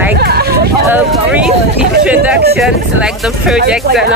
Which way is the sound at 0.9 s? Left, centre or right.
Centre.